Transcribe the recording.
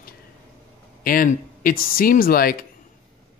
And it seems like